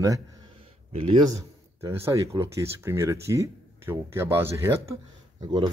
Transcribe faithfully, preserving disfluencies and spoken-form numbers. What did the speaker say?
Né? Beleza? Então é isso aí, coloquei esse primeiro aqui, que é, o, que é a base reta. Agora